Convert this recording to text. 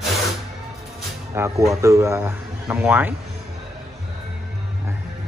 Của từ năm ngoái.